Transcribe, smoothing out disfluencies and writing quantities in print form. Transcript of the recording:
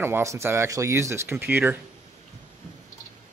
A while since I've actually used this computer.